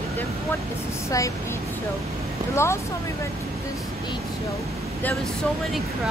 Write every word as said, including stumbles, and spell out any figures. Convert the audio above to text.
A different one, it's the same Eid show. The last time we went to this Eid show, there was so many crowds.